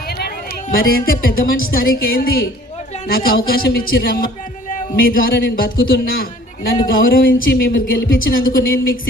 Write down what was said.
మరి అంటే పెద్ద మనిషి తారీఖు ఏంది, నాకు అవకాశం ఇచ్చిర్రమ్మ, మీ ద్వారా నేను బతుకుతున్నా, నన్ను గౌరవించి మేము గెలిపించినందుకు నేను మీకు.